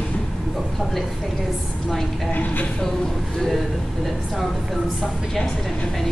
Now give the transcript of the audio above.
We've got public figures like the film of the star of the film Suffragette. I don't know if any